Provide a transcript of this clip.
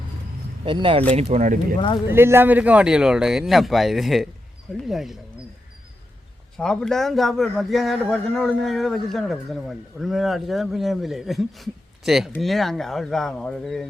என்ன வெள்ளை இனிப்பு ஒன்று அடிப்பீங்க? இல்லாமல் இருக்க மாட்டீங்களோட, என்னப்பா இது? சொல்லி நினைக்கிறேன். சாப்பிட்டாதான் சாப்பிட. மத்தியான நேரத்தில் படுத்தனா ஒழுமையாக வச்சு தான் கிடக்கும். தானே மாதிரி ஒழுமையாக அடித்தாதான் பின்னே இல்லை. சரி. பின்னே அங்கே அவள் தான் அவ்வளோ.